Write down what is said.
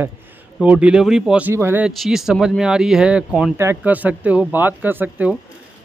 तो delivery possible है, चीज़ समझ में आ रही है, कांटेक्ट कर सकते हो, बात कर सकते हो।